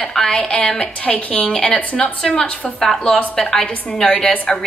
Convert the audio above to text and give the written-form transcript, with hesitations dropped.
I am taking, and it's not so much for fat loss, but I just notice a